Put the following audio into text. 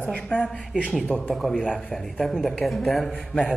Házaspár, és nyitottak a világ felé. Tehát mind a ketten mehet.